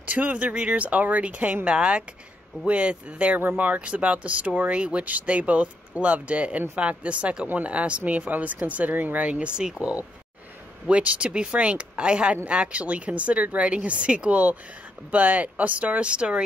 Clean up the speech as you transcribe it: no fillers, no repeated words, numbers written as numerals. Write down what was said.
Two of the readers already came back with their remarks about the story, which they both loved it. In fact, the second one asked me if I was considering writing a sequel, which, to be frank, I hadn't actually considered writing a sequel, but Ostara's story